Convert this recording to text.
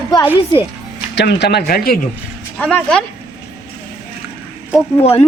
તો આવ્યું છે. ચમ, તમારે ઘર જોજો. અમાર ઘર કોક બોનું.